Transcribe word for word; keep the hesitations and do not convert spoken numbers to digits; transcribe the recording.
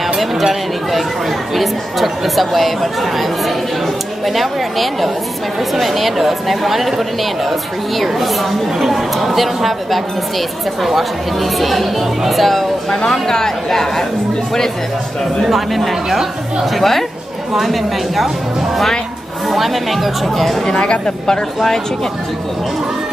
We haven't done anything. We just took the subway a bunch of times. But now we're at Nando's. It's my first time at Nando's, and I've wanted to go to Nando's for years. But they don't have it back in the States except for Washington, D C. So my mom got that. What is it? Lime and mango chicken. What? Lime and mango. Lime, lime and mango chicken. And I got the butterfly chicken.